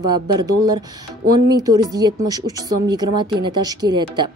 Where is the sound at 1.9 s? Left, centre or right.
Centre.